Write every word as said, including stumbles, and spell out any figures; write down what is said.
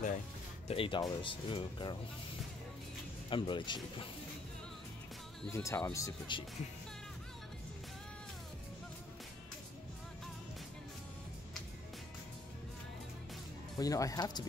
They, they're eight dollars. Ooh, girl. I'm really cheap. You can tell I'm super cheap. Well, you know, I have to be.